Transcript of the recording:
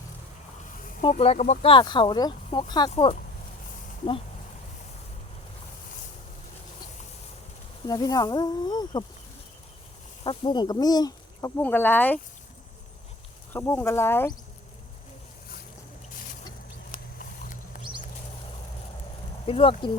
ฮกแล้วก็บ่กล้าเข้าเด้อ ฮกคักโพดนะ นะพี่น้องเอ้ย ผักบุ้งก็มี ผักบุ้งก็หลาย ผักบุ้งก็หลาย ไปลวกกิน